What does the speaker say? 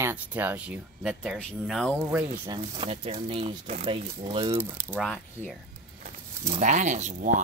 Tells you that there's no reason that there needs to be lube right here. That is why.